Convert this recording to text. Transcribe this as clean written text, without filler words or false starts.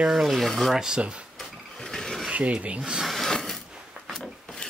Fairly aggressive shavings.